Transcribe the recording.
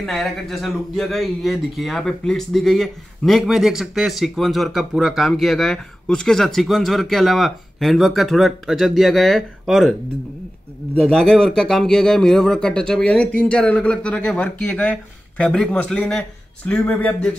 Naira cut जैसा look दिया गया है। ये देखिए यहाँ पे प्लीट्स दी गई है। नेक में देख सकते हैं सीक्वेंस वर्क का पूरा काम किया गया है। उसके साथ सीक्वेंस वर्क के अलावा हैंडवर्क का थोड़ा टचअप दिया गया है और धागे वर्क का काम किया गया है, मिरर वर्क का टचअप, यानी 3-4 अलग अलग तरह के वर्क किए गए। फैब्रिक मसलिन है। स्लीव में भी आप देख